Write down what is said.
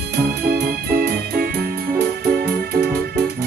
(no speech)